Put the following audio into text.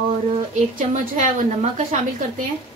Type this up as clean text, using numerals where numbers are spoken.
और 1 चम्मच जो है वो नमक का शामिल करते हैं।